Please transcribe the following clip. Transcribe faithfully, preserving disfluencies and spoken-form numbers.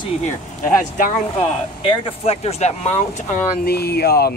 See here, it has down uh, air deflectors that mount on the um,